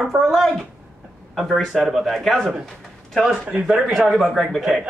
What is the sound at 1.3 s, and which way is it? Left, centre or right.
A man's voice, centre.